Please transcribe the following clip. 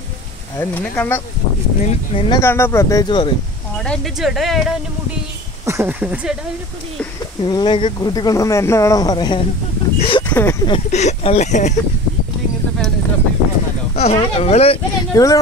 അത് നിന്നെ കണ്ട പ്രത്യേകിച്ച് പറയും. എന്റെ ജടയാടാ എന്റെ മുടി. നിന്നെയൊക്കെ കൂട്ടിക്കൊണ്ടുവന്ന് എന്നെ വേണം പറയാൻ അല്ലേ? ഇവള്.